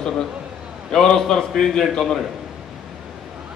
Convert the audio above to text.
ఎవరు వస్తారు? స్క్రీన్ చేయండి తొందరగా.